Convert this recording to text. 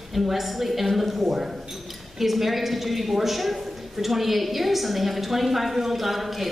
In Wesley and the poor. He is married to Judy Borscher for 28 years, and they have a 25-year-old daughter, Caitlin.